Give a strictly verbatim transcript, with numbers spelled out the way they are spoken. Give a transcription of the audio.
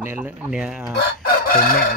Niam tus mẹ.